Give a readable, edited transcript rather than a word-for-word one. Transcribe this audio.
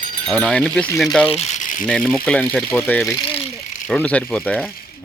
అవునా? ఎన్ని పీసులు తింటావు? ఎన్ని ముక్కలు ఎన్ని సరిపోతాయి అవి? రెండు సరిపోతాయా?